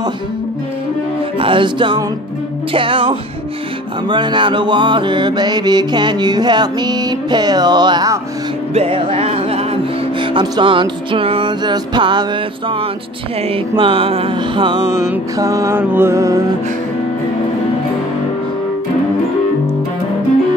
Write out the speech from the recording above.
I just don't tell. I'm running out of water, baby. Can you help me bail out? Bail out. I'm starting to drown. There's pirates starting to take my home card.